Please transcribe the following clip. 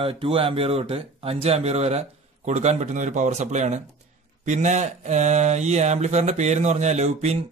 2 ampere തൊട്ട് 5 ampere വരെ കൊടുക്കാൻ പറ്റുന്ന ഒരു പവർ സപ്ലൈ ആണ്. പിന്നെ ഈ ആംപ്ലിഫയറിന്റെ പേരെന്ന് പറഞ്ഞാൽ ലൗപിൻ.